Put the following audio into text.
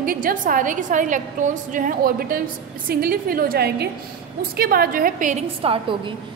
जब सारे के सारे इलेक्ट्रॉन्स जो हैं orbital singly fill हो जाएंगे, उसके बाद जो है पेयरिंग स्टार्ट होगी।